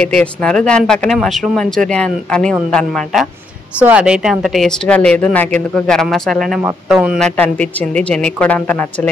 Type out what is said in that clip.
అయితే ఇస్తున్నారు. దాని పక్కనే మష్రూమ్ మంచూరియా అని ఉందన్నమాట. సో అదైతే అంత టేస్ట్గా లేదు, నాకెందుకో గరం మసాలానే మొత్తం ఉన్నట్టు అనిపించింది. జెన్నీకి కూడా అంత నచ్చలేదు.